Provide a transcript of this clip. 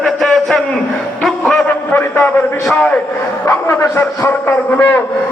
চেয়েছেন। দুঃখ এবং পরিতাপের বিষয়, বাংলাদেশের সরকারগুলো।